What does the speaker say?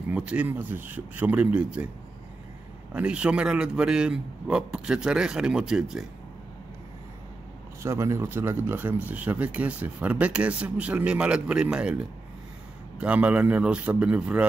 מוצאים, אז שומרים לי את זה. אני שומר על הדברים, הופ, כשצריך אני מוציא את זה. עכשיו אני רוצה להגיד לכם, זה שווה כסף, הרבה כסף משלמים על הדברים האלה. גם על הנירוסטה בנפרד.